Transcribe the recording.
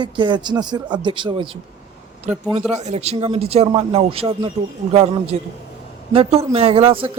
KH Naseer അധ്യക്ഷത വഹിച്ചു. Tripunithura election committee chairman Naushad Nettoor ഉദ്ഘാടനം ചെയ്തു. നെട്ടൂർ മേഖലാ.